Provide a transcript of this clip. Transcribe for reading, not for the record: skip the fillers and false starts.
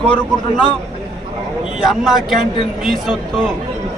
కోరుకుంటున్నాం, ఈ అన్నా క్యాంటీన్ మీ సొత్తు.